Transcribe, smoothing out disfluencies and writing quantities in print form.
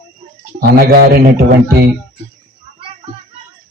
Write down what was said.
అణగారినటువంటి.